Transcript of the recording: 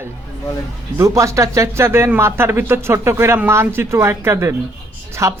বলেন। দু পাঁচটা চেচ্চা দেন, মাথার ভিতর ছোট্ট করে মানচিত্র আঁকা দেন, ছাপ।